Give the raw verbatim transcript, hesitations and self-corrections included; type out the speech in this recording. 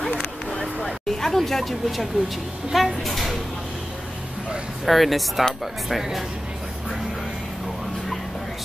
I don't judge you with your Gucci, okay? Her in this Starbucks thing.